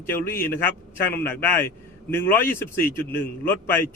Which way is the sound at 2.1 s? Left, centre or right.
Centre.